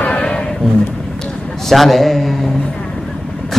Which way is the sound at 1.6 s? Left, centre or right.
Centre.